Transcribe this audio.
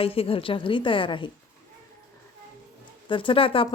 इथे घरच्या घरी तयार आहे. तर चला आता आपण.